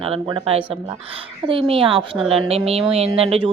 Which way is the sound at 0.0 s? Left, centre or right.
Right.